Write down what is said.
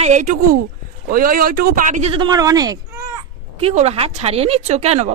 এইটুকু ওইটুকু পা দিয়েছে তোমার অনেক। কি করবো, হাত ছাড়িয়ে নিচ্ছ কেন বাবা?